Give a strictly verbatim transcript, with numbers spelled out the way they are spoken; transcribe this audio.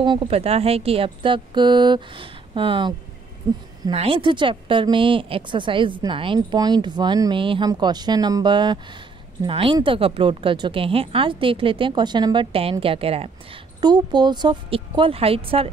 लोगों को पता है कि अब तक नाइन्थ चैप्टर में exercise nine point one में हम question number nine तक अपलोड कर चुके हैं। आज देख लेते हैं question number ten क्या कह रहा है। Two poles of equal heights are।